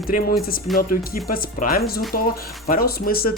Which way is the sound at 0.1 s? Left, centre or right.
Left.